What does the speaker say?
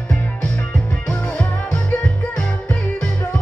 We'll have a good time, baby. Don't.